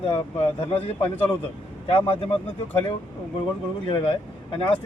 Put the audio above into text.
धरणाचं जे पाणी चालू होतं त्या माध्यमातून तो खाली गुळगुळ गुळगुळ गेलेला आहे आणि आज.